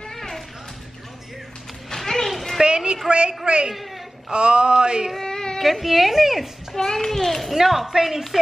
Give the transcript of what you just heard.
Penny cray cray. Ay, ¿qué tienes? Penny. No, Penny.